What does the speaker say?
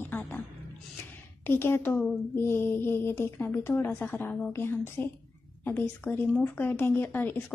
आता। ठीक है, तो ये देखना भी थोड़ा सा ख़राब हो गया हमसे। अभी इसको रिमूव कर देंगे और इसको।